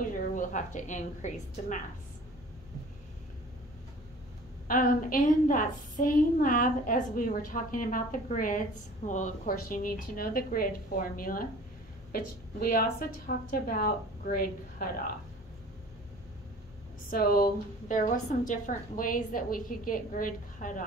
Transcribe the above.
We'll have to increase the mass. In that same lab, as we were talking about the grids, well, of course you need to know the grid formula, but we also talked about grid cutoff. So there were some different ways that we could get grid cutoff.